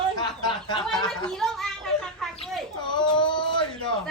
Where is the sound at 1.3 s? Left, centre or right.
Centre.